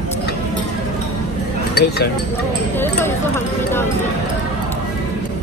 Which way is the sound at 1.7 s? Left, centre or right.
Left.